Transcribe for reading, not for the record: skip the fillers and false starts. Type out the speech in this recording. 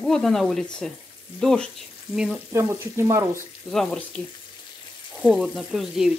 Погода на улице. Дождь, минус, прям вот чуть не мороз, заморозки. Холодно, плюс 9.